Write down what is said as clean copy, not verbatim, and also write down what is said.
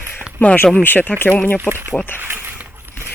Marzą mi się takie u mnie pod płotem.